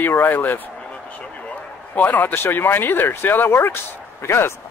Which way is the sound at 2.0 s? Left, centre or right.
Left.